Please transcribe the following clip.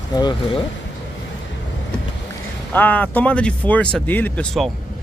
A tomada de força dele, pessoal,